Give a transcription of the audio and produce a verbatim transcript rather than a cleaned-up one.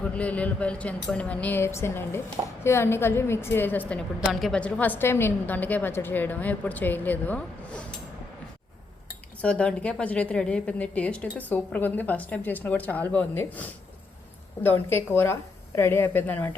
గుడ్లు, ఎల్లుల్లిపాయలు, చింతపండు ఇవన్నీ వేసానండి. ఇవన్నీ కలిపి మిక్సీ వేసేస్తాను. ఇప్పుడు దొండకాయ పచ్చడి ఫస్ట్ టైం నేను దొండకాయ పచ్చడి చేయడం, ఎప్పుడు చేయలేదు. సో దొండకాయ పచ్చడి అయితే రెడీ అయిపోయింది. టేస్ట్ అయితే సూపర్గా ఉంది. ఫస్ట్ టైం చేసినా కూడా చాలా బాగుంది. దొండకాయ కూర రెడీ అయిపోయింది అనమాట.